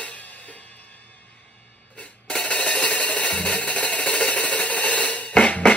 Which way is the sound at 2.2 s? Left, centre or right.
Left.